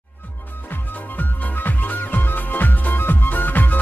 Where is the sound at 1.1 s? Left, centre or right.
Left.